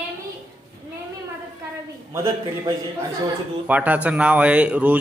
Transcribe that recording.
नेहमी मदत करावी. मदत केली पाहिजे. आणि शेवटचे तू? पाठाचं नाव आहे रोज.